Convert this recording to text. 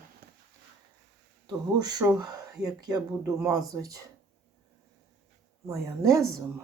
Того, що як я буду мазати майонезом,